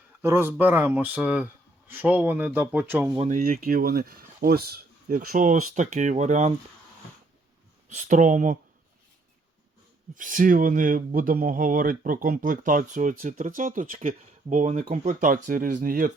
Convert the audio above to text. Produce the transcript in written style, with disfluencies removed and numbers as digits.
Розберемося, що вони да по чому вони, які вони. Ось, якщо ось такий варіант Стромо. Всі вони, будемо говорити про комплектацію, ці тридцяточки, бо вони комплектації різні. Є.